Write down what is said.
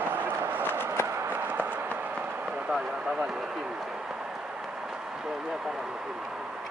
Tämä on ihan tavallinen kivi. Se on ihan tavallinen kivi.